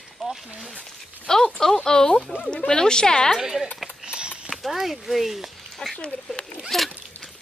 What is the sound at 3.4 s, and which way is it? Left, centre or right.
Speech, centre.